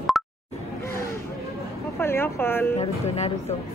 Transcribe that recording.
Hafal ni hafal. Naruto, Naruto.